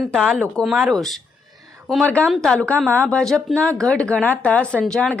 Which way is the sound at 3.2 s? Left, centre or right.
Centre.